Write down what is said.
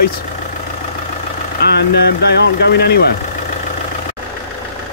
And they aren't going anywhere.